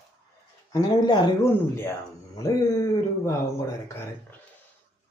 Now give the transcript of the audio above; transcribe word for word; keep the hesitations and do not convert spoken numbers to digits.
അങ്ങനെ വലിയ അറിവൊന്നുമില്ല. നമ്മൾ ഒരു പാവം കൊടകരക്കാരൻ.